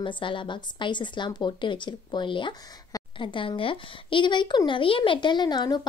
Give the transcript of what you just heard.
Masala box, ஸ்பைசஸ்லாம் போட்டு வச்சுருப்போம் இல்லையா, அதாங்க. இது வரைக்கும் நிறைய மெட்டலில் நானும்.